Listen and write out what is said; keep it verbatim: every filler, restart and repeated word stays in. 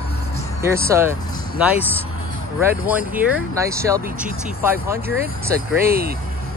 Here's a nice red one here. Nice Shelby G T five hundred. It's a gray.